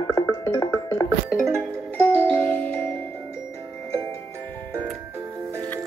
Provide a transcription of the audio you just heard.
(no speech)